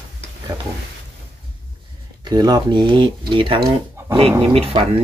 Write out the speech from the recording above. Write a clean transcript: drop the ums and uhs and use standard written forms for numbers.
ครับผม คือรอบนี้มีทั้งเลขนิมิตฝัน